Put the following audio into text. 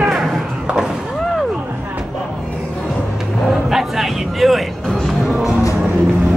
That's how you do it.